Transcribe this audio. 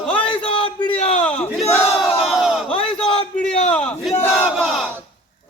Voice of media, Voice of media.